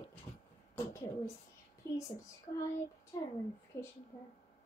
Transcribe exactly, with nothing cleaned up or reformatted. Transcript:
I think it was. Please subscribe, turn on the notification bell.